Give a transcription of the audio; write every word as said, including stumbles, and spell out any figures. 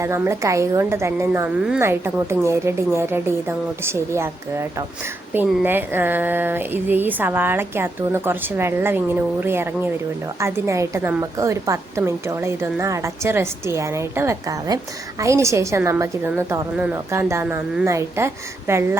നമ്മൾ കൈകൊണ്ട് തന്നെ നന്നായിട്ട് അങ്ങോട്ട് ഞെരടി ഞെരടി ഇതങ്ങോട്ട് ശരിയാക്കുക കേട്ടോ. പിന്നെ ഇത് ഈ സവാളയ്ക്കകത്തുനിന്ന് കുറച്ച് വെള്ളം ഇങ്ങനെ ഊറി ഇറങ്ങി വരുമല്ലോ, അതിനായിട്ട് നമുക്ക് ഒരു പത്ത് മിനിറ്റോളം ഇതൊന്ന് അടച്ച് റെസ്റ്റ് ചെയ്യാനായിട്ട് വെക്കാവേ. അതിന് ശേഷം നമുക്കിതൊന്ന് തുറന്ന് നോക്കാം. എന്താ നന്നായിട്ട് വെള്ളം.